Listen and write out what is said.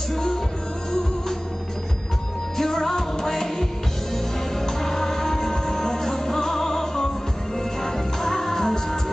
True. You're always come on. 'Cause you